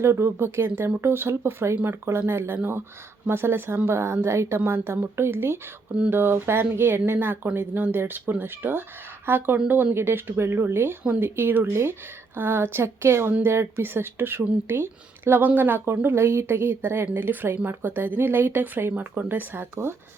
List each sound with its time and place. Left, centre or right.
0.0 s speech: right